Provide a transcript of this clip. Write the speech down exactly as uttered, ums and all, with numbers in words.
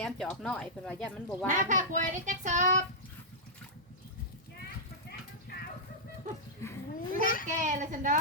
มจอกน้อยเพิ่นว่าย่านมันบ่หวาน หน้าผ้าควยได้จักสอบ แก่แล้วฉันดอก